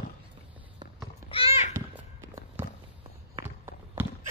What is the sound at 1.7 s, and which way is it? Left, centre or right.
Walk, centre.